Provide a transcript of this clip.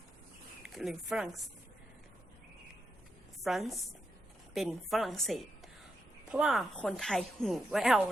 หรือฝรั่ง ฟรานซ์ เป็นฝรั่งเศส เพราะว่าคนไทยหูแว่ว